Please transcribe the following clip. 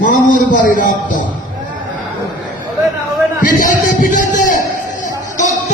মামুর বাড়ির আবদার। পিটাইতে পিটাইতে।